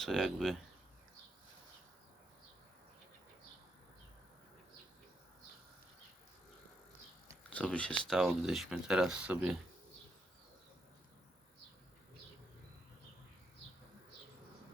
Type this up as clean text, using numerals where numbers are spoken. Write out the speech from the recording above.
Co by się stało, gdybyśmy teraz sobie.